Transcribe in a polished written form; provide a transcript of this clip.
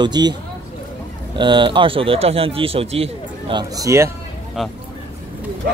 手机，二手的照相机、手机啊，鞋啊。